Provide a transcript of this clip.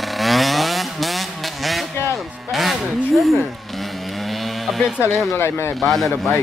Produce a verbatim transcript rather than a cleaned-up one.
Look at him, spazzing, tripping. I've been telling him, like, man, buy another bike.